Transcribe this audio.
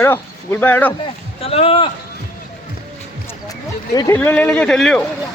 હેડો ગુલબા, હેડો. ચલો. એ ઠેલ્લો લઈ લેજો, ઠેલ્લો.